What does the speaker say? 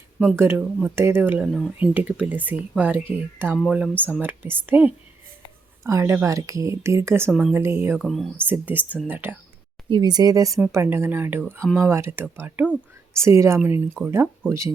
ముగ్గురు ముత్తైదువులను ఇంటికి పిలిచి వారికి తాంబూలం సమర్పిస్తే ఆడవారికి దీర్ఘ సుమంగళి యోగము సిద్ధిస్తుందట. ఈ విజయదశమి పండుగ నాడు అమ్మవారితో పాటు శ్రీరాముని కూడా పూజించాలి.